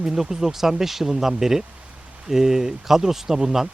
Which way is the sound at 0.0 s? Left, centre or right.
Centre.